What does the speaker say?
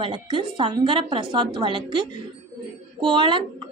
வழக்கு, சங்கர பிரசாத் வழக்கு, கோலக்.